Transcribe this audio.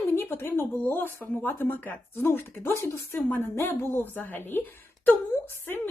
Мені потрібно було сформувати макет. Знову ж таки, досвіду з цим в мене не було взагалі, тому з цим.